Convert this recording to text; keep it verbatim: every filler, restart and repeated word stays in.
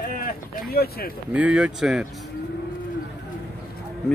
É, é mil e oitocentos. mil e oitocentos.